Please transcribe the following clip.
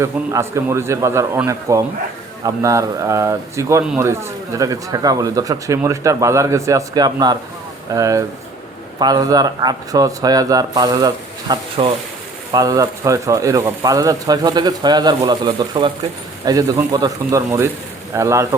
দেখুন আজকে মরিচের বাজার অনেক কম। আপনার চিকন মরিচ যেটাকে ছেঁকা বলি দর্শক, সেই মরিচটার বাজার গেছে আজকে আপনার 5800, 6000, 5700, 5600 এরকম। 5600 থেকে 6000 বলা চলে দর্শক আজকে। এই যে দেখুন কত সুন্দর মরিচ, লাল।